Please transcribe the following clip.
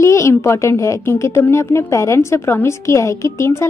लिए इम्पोर्टेंट है क्योंकि तुमने अपने पेरेंट्स से प्रॉमिस किया है कि 3 साल।